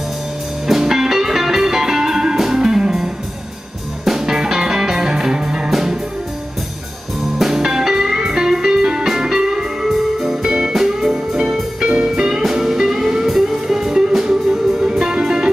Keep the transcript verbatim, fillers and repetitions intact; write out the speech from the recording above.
(no speech)